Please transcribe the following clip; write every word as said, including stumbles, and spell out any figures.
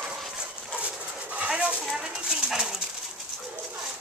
I don't have anything, baby.